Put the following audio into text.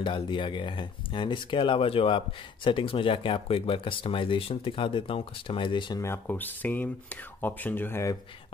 डाल दिया गया है। एंड इसके अलावा जो आप सेटिंग्स में जाके आपको एक बार कस्टमाइजेशन दिखा देता हूँ। कस्टमाइजेशन में आपको सेम ऑप्शन जो है।